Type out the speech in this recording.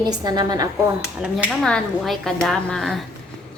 Linis na naman ako. Alam niyo naman, buhay kadama.